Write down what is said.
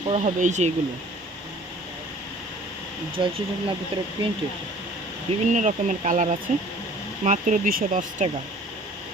হবে এই যে এগুলো জয়চিত্রের ভিতরে প্রিন্টেড, বিভিন্ন রকমের কালার আছে, মাত্র 210 টাকা।